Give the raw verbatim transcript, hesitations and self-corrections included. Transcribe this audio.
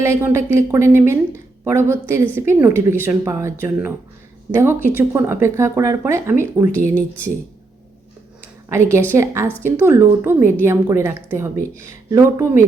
আইকনটা ক্লিক করে নেবেন পরবর্তী রেসিপির নোটিফিকেশন পাওয়ার জন্য। দেখো, কিছুক্ষণ অপেক্ষা করার পরে আমি উল্টিয়ে নিচ্ছি। আর গ্যাসের আঁচ কিন্তু low to medium করে রাখতে হবে, লো টু।